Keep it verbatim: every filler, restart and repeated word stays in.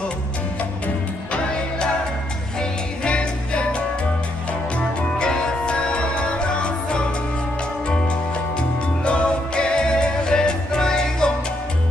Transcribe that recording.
Baila mi gente, qué sabroso lo que les traigo.